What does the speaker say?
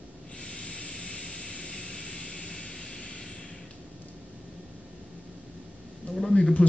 You know what, I need to put